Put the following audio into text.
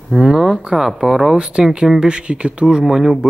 Nu ką, paraustinkim biškį kitų žmonių.